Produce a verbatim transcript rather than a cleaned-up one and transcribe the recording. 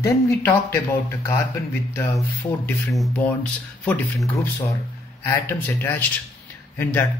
Then we talked about the carbon with uh, four different bonds, four different groups or atoms attached, and that.